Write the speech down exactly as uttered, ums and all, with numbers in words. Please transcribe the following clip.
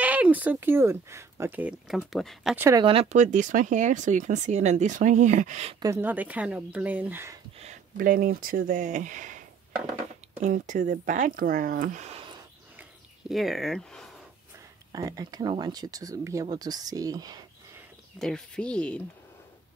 So cute. Okay, I can put, actually I'm gonna put this one here so you can see it, and this one here, because now they kind of blend blend into the into the background here. I, I kind of want you to be able to see their feet.